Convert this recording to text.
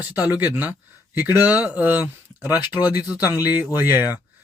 असे तालुके आहेत ना, इकडं राष्ट्रवादीचं चांगली हे आहे.